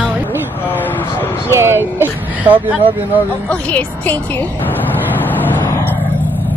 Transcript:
Oh, so Yes. Hop in, hop in, hop in. Oh, yes, thank you.